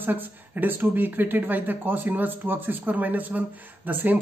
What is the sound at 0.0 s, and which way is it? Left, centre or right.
Speech, right.